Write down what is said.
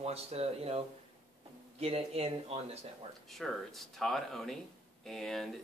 Wants to, get it in on this network. Sure, it's Todd Oney, and